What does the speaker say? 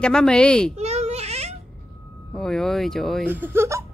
Cho má mì. Ôi ôi trời ơi.